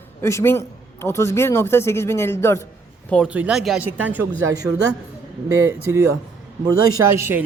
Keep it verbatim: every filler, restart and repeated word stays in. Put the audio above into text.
üç bin otuz bir nokta sekiz bin elli dört portuyla gerçekten çok güzel, şurada belirtiliyor. Burada şarj şey.